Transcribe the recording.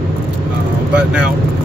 But now,